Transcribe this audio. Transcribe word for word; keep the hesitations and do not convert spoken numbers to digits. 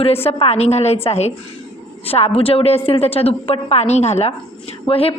पुरेसं पाणी घालायचं आहे. शाबू जेवढे असतील त्याच्या दुप्पट पाणी घाला व हे.